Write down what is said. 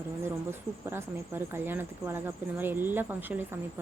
அவர் வந்து ரொம்ப சூப்பராக சமைப்பார். கல்யாணத்துக்கு, வளகாப்பு, இந்த மாதிரி எல்லா ஃபங்க்ஷன்லேயும் சமைப்பார்.